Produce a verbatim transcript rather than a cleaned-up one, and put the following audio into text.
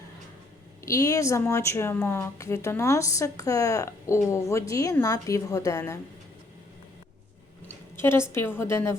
І замочуємо квітоносики у воді на півгодини. Через півгодини.